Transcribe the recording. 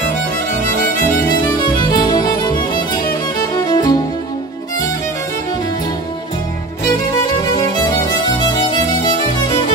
(no speech)